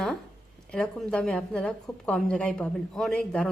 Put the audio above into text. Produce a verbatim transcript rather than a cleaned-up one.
এরকম দামে আপনারা খুব কম জায়গায় পাবেন, অনেক দারুণ।